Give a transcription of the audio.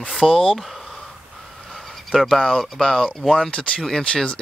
Fold. They're about 1 to 2 inches